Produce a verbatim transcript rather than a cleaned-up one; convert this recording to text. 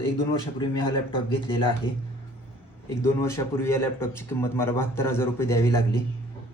एक दोन वर्षापूर्वी मी हा लॅपटॉप घेतलेला आहे. एक दोन वर्षापूर्वी या लॅपटॉपची किंमत मला बहात्तर हजार रुपये द्यावी लागली.